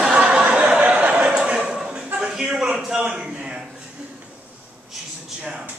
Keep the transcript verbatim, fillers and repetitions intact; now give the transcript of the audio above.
But hear what I'm telling you, man. She's a gem.